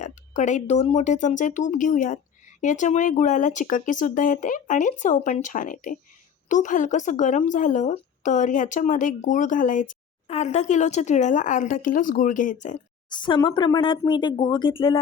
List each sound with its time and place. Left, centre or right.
0.0 s a woman's voice: left
13.1 s speech: centre